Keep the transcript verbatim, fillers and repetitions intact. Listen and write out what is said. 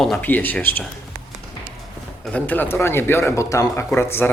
O, napiję się jeszcze. Wentylatora nie biorę, bo tam akurat zaraz.